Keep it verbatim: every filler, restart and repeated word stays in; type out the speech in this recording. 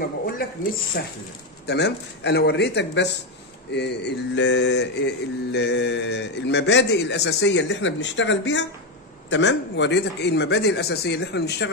ما بقول لك مش سهل، تمام. أنا وريتك بس ال- ال- المبادئ الأساسية اللي إحنا بنشتغل بيها، تمام. وريتك إيه المبادئ الأساسية اللي إحنا بنشتغل.